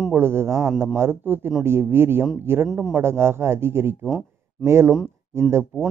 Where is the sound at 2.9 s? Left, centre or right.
Right.